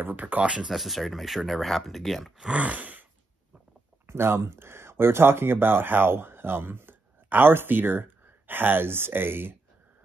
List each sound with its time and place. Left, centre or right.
0.0 s speech: right
0.4 s speech: right
0.7 s speech: centre
2.5 s a sound: right
4.1 s speech: right